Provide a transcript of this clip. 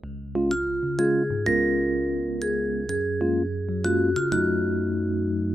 (no speech)